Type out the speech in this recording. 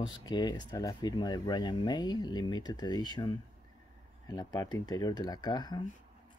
Que está la firma de Brian May, Limited Edition, en la parte interior de la caja.